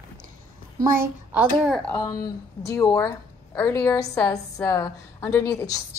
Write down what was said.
My other Dior earlier says underneath it's